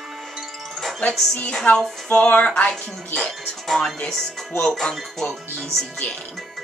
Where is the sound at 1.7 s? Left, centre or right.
Left.